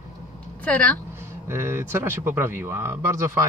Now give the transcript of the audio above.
Cera? Cera się poprawiła. Bardzo fajnie.